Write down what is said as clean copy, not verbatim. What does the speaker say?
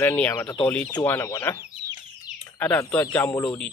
တဲ့နေရာမှာတော်တော်လေးကျွမ်းတာပေါ့နော်။အဲ့ဒါအတွက်ကြောင့်မို့လို့ဒီ